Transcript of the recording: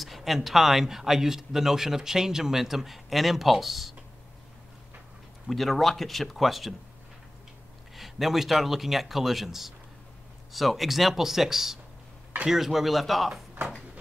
And time. I used the notion of change in momentum and impulse. We did a rocket ship question. Then we started looking at collisions. So example 6, here's where we left off.